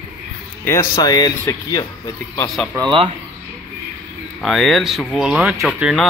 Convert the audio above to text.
Essa hélice aqui, ó, vai ter que passar para lá. A hélice, o volante, alternador.